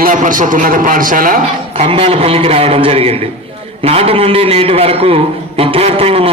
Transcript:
జిల్లా పరిషత్ ఉన్నత పాఠశాల కంబాలపల్లికి రావడం జరిగింది. నాటి నుండి నేటి వరకు విద్యార్థులను.